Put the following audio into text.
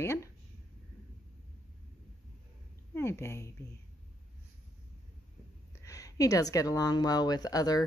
Hey, baby. He does get along well with other